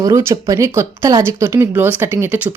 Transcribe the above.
ఎవరు చెప్పని కొత్త లాజిక్ తోటి మీకు బ్లౌజ్ కటింగ్ అయితే.